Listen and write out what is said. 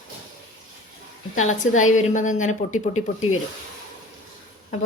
തിളച്ചതായി വരുമ്പോൾ അതിങ്ങനെ പൊട്ടി പൊട്ടി പൊട്ടി വരും. അപ്പോൾ